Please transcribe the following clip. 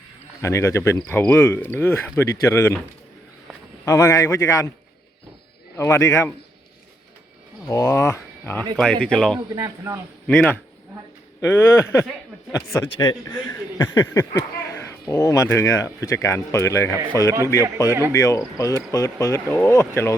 อันนี้ก็จะเป็น power เออประดิษฐ์เจริญ เอาว่าไงผู้จัดการ สวัสดีครับ อ๋อใกล้ที่จะลอง นี่นะ เออสเช โอ้มาถึงอ่ะผู้จัดการเปิดเลยครับ เปิดลูกเดียว เปิดลูกเดียว เปิดเปิดเปิดโอ้จะลอง